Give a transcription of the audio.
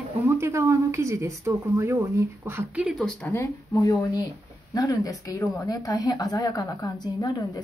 表側の生地ですとこのようにはっきりとしたね模様になるんですけど、色もね大変鮮やかな感じになるんです。